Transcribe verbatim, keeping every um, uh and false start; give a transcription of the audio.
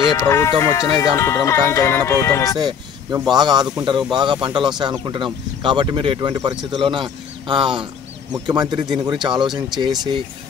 ఏ ప్రభుత్వం వచ్చినా ఇది అనుకుంటున్నాం, కానీ జగనన్న ప్రభుత్వం వస్తే మేము బాగా ఆదుకుంటారు, బాగా పంటలు వస్తాయి అనుకుంటున్నాం. కాబట్టి మీరు ఎటువంటి పరిస్థితుల్లోన ముఖ్యమంత్రి దీని గురించి ఆలోచన చేసి.